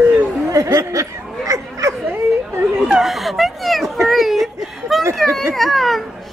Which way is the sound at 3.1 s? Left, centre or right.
Centre.